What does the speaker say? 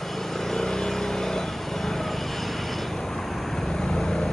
(no speech)